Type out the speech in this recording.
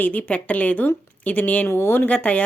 ఇది పెట్టలేదు. ఇది నేను ఓన్గా తయారు.